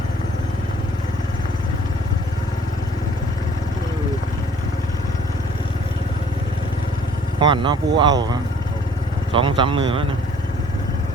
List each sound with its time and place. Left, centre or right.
7.3 s speech: centre